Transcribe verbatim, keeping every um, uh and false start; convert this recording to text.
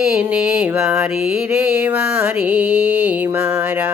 ને વારી રે વારી મારા.